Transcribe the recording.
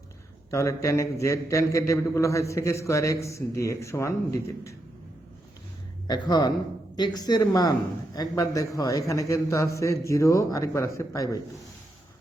তাহলে tan x Z, টেনকে ডেরিভেটিভগুলো হয় sec square x dx সমান ডিজেড। এখন এক্স এর মান একবার দেখো, এখানে কিন্তু আছে জিরো, আরেকবার আছে pi by two.